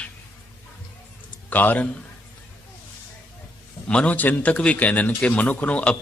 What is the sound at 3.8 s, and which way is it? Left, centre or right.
A man's voice, centre.